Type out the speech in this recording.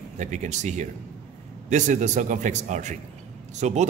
that we can see here. This is the circumflex artery. So both